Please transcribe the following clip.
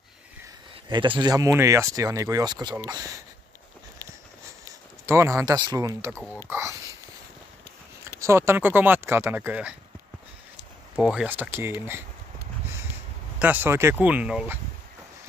Ei tässä nyt ihan muniasti ole niinku joskus ollut. Tuonhan tässä lunta, kuulkaa. Se on ottanut koko matkalta näköjään pohjasta kiinni. Tässä oikein kunnolla.